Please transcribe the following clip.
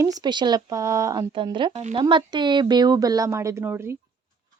ಏನು ಸ್ಪೆಷಲಪ್ಪ ಅಂತಂದ್ರೆ, ನಮ್ಮ ಅತ್ತೆ ಬೇವು ಬೆಲ್ಲ ಮಾಡಿದ್ ನೋಡ್ರಿ.